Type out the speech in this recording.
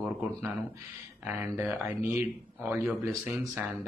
కోరుకుంటున్నాను. And I need all your blessings and.